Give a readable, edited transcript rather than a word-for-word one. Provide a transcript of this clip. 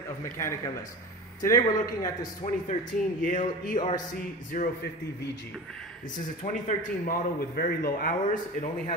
Of Mechanic LS. Today we're looking at this 2013 Yale ERC 050 VG. This is a 2013 model with very low hours. It only has